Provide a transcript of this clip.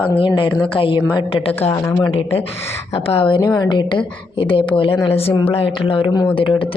ഭംഗിയുണ്ടായിരുന്നു കയ്യുമ്മ ഇട്ടിട്ട് കാണാൻ വേണ്ടിയിട്ട്. അപ്പോൾ അവന് വേണ്ടിയിട്ട് ഇതേപോലെ നല്ല സിമ്പിളായിട്ടുള്ള ഒരു മോതിരം.